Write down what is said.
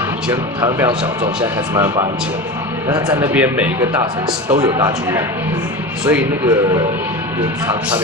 以前台湾非常小众，现在开始慢慢发展起来。那他在那边每一个大城市都有大剧院，所以那个差别。